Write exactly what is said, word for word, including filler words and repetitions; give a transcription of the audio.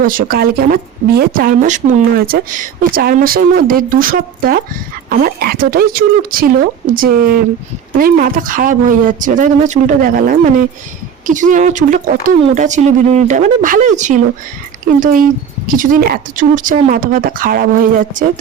পারছো, কালকে আমার বিয়ে চার মাস পূর্ণ হয়েছে। ওই চার মাসের মধ্যে দু সপ্তাহ আমার এতটাই চুল উঠছিল যে মানে মাথা খারাপ হয়ে যাচ্ছিলো। তাই তোমার চুলটা দেখালাম। মানে কিছুদিন আমার চুলটা কত মোটা ছিল, বিনুনিটা মানে ভালোই ছিল, কিন্তু এই কিছুদিন এত চুল উঠছে, আমার মাথা ফাথা খারাপ হয়ে যাচ্ছে।